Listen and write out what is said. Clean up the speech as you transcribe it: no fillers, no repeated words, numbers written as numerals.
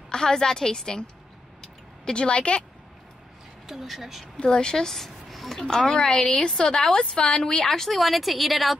How's that tasting? Did you like it? Delicious. Delicious? Alrighty, so that was fun. We actually wanted to eat it out.